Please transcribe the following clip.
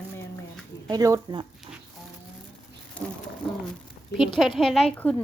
แม่นแม่น ไอ้รถน่ะ อ๋อ ผิดแท้ๆ ได้ขึ้น